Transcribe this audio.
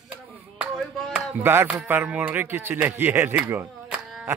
برف پر مرغی کی چله یه لگون.